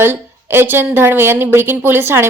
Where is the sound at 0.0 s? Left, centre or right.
Right.